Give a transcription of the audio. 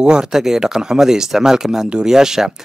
Hortagayo dhaqan xumada iyo isticmaalka maanduuriyaasha.